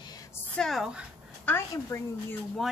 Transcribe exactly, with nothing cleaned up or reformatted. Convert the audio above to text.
So I am bringing you one.